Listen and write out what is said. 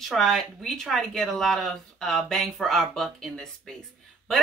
We try to get a lot of bang for our buck in this space. But